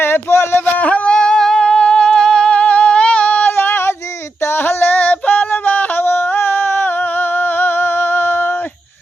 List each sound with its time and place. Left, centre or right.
0.0 s music: left
0.6 s music: left
1.1 s music: centre; by 8.4 s left